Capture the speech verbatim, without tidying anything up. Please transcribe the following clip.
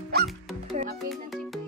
Perfect.